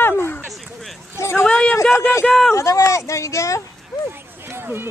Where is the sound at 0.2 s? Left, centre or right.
Left.